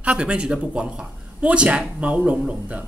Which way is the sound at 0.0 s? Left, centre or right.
Centre.